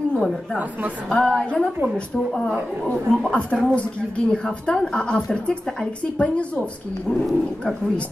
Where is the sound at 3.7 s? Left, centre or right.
Left.